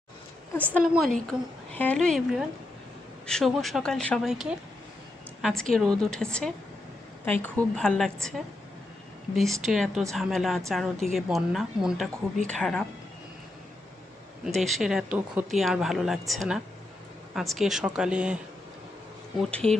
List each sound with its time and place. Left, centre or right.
0.5 s a woman's voice: centre
14.4 s a woman's voice: centre
19.4 s a woman's voice: centre